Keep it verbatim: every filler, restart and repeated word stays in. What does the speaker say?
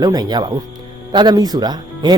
လုပ်နိုင်ကြပါဘူး။သားသမီးဆိုတာငယ်